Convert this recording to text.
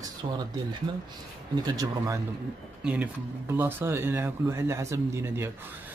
اكسسوارات ديال الحمام يعني كتجبروا عندهم، يعني في بلاصة، يعني كل واحد على حسب المدينة ديالو.